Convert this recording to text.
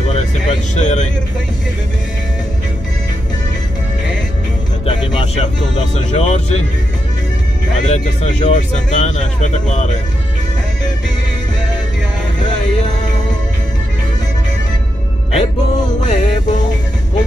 Agora é sempre a descerem. Até aqui embaixo a rotunda a São Jorge. À direita São Jorge, Santana, espetacular. É bom, é bom.